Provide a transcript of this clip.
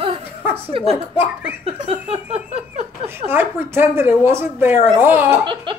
I said, like what? I pretended it wasn't there at all.